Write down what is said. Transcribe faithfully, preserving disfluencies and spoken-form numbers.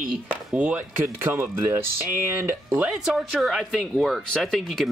What could come of this. And Lance Archer, I think, works. I think you can